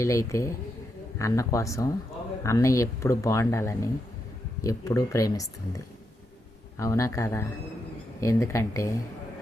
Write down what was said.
అయితే అన్న కోసం అన్నయ్య ఎప్పుడు బాగుండాలని ఎప్పుడూ ప్రేమిస్తుంది, అవునా కదా? ఎందుకంటే.